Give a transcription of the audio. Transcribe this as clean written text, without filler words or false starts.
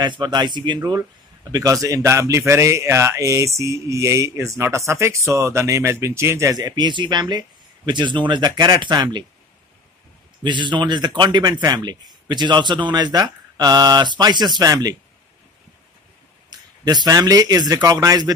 As per the ICBN rule, because in the Umbelliferae, ACEA is not a suffix, so the name has been changed as Apiaceae family, which is known as the carrot family, which is known as the condiment family, which is also known as the spices family. This family is recognized with